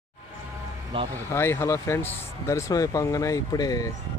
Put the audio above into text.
Hi hello friends, దర్శనం అయిపోగానే ఇప్పుడే.